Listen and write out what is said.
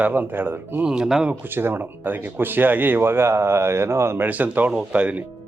ಅಂತ ಹೇಳಿದ್ರು. ನನಗೂ ಖುಷಿ ಇದೆ ಮೇಡಮ್. ಅದಕ್ಕೆ ಖುಷಿಯಾಗಿ ಇವಾಗ ಏನೋ ಮೆಡಿಸಿನ್ ತೊಗೊಂಡು ಹೋಗ್ತಾ ಇದ್ದೀನಿ.